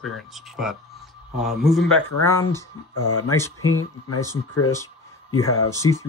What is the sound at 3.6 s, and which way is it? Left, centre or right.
Speech, left.